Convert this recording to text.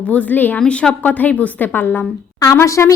বুঝলি, আমি সব কথাই বুঝতে পারলাম। আমার স্বামী।